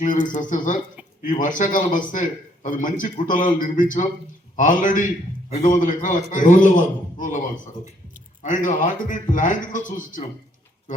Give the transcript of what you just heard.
Clearance వస్తే sir, ఈ వర్షాకాలం వస్తే అది మంచి గుట్టలను నిర్మించినాం. ఆల్రెడీ 200 ఎకరాలు Rollavagu. Rollavagu sir. And alternate land కూడా చూసిచ్చినాం.